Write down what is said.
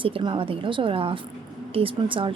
சீக்கிரமாக வதங்கிடும். ஸோ ஒரு half teaspoon salt.